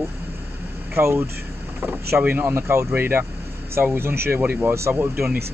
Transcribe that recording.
Code showing on the code reader, so I was unsure what it was. So what we've done is